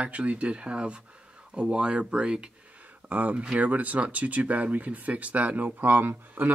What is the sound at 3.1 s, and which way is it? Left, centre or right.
Speech, right.